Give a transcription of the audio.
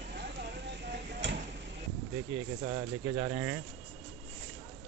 देखिए कैसा लेके जा रहे हैं।